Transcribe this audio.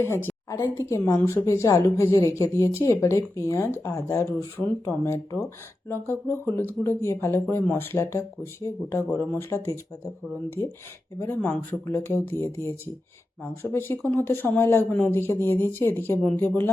হ্যাঁ, আর একদিকে মাংস ভেজে আলু ভেজে রেখে দিয়েছি। এবারে পেঁয়াজ, আদা, রসুন, টমেটো, লঙ্কা গুঁড়ো, হলুদ গুঁড়ো দিয়ে ভালো করে মশলাটা কষিয়ে গোটা গরম মশলা, তেজপাতা ফোড়ন দিয়ে এবারে মাংসগুলোকেও দিয়ে দিয়েছি। মাংস বেশিক্ষণ হতে সময় লাগবে না, ওদিকে দিয়ে দিয়েছি। এদিকে বোনকে বললাম।